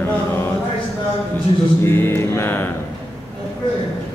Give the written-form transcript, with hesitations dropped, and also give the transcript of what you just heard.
Now in Jesus' name. Amen. I pray.